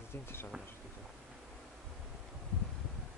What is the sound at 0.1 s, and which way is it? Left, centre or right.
Speech, left.